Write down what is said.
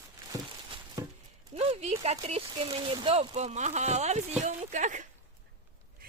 Ну, Віка трішки мені допомагала в зйомках.